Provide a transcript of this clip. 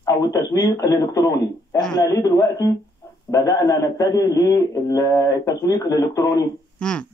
أو التسويق الإلكتروني. إحنا ليه دلوقتي بدأنا نتجه للتسويق الإلكتروني؟